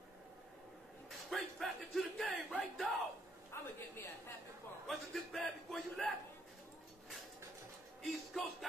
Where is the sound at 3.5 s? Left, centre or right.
Left.